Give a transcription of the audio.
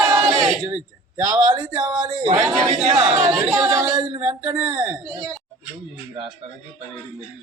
వైద్య విద్య తేవాలి, తేవాలి. మెడికల్ కాలేజీని వెంటనే. అప్పుడు ఈ రాష్ట్రానికి 17 మెడికల్.